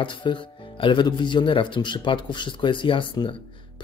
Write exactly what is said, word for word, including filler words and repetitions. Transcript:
Łatwych, ale według wizjonera w tym przypadku wszystko jest jasne.